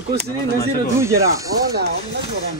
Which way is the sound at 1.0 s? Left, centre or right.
Centre.